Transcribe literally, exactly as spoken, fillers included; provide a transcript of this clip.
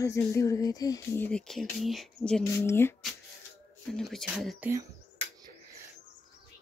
जल्दी उड़ गए थे। ये देखिए अभी जननी है, मैंने बुझा देते हैं।